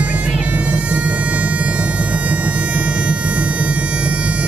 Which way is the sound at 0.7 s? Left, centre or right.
Right.